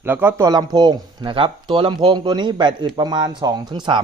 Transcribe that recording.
แล้วก็ตัวลำโพงนะครับ ตัวลำโพงตัวนี้แบตอึดประมาณ 2-3